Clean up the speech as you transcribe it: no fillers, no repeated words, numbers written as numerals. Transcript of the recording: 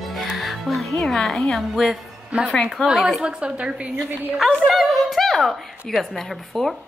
Well, here I am with my friend Chloe. I always look so derpy in your videos. Oh, no, you too. You guys met her before.